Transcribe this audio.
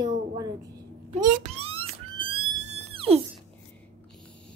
1, 2, please, please, please.